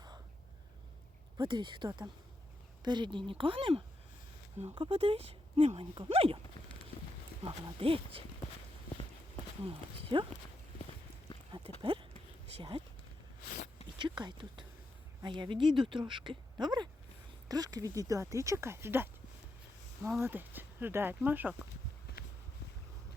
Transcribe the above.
Подивись, хто там. Впереді нікого нема? Ну-ка подивись. Нема нікого. Ну йдем. Молодець. Ну, все. А тепер сядь і чекай тут. А я відійду трошки. Добре? Трошки відійду, а ти чекай, ждать. Молодець. Ждать, Машок.